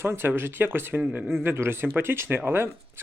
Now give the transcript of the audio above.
Сонця в житті якось він не дуже симпатичний, але.